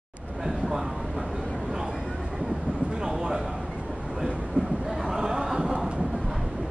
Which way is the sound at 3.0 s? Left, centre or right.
Centre.